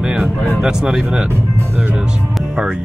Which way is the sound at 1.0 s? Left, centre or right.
Right.